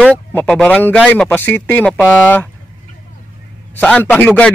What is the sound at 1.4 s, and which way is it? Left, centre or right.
Speech, left.